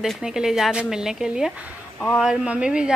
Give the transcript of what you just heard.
देखने के लिए जा रहे हैं, मिलने के लिए, और मम्मी भी जा।